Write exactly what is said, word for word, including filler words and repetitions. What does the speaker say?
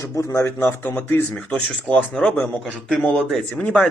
Бути навіть на автоматизмі. Хтось щось класне робить, я йому кажу: "Ти молодець". І мені байдуже.